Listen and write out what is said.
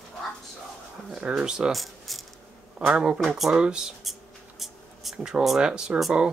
There's the arm open and close. Control that servo.